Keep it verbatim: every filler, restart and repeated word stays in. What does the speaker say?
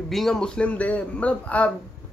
Being a Muslim, they मतलब।